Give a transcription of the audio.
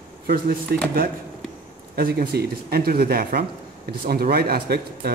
First, let's take it back. As you can see, it is entered the diaphragm. It is on the right aspect.